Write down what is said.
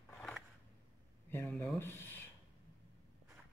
Vieron dos.